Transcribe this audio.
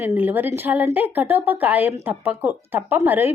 నిలువరించాలంటే కఠోపకాయం తప్ప మరో.